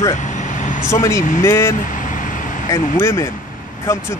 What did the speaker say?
Trip. So many men and women come to